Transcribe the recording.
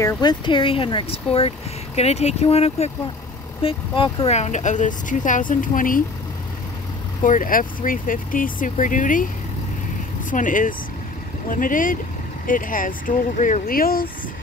Here with Terry Henricks Ford. Gonna take you on a quick walk around of this 2020 Ford F-350 Super Duty. This one is limited. It has dual rear wheels.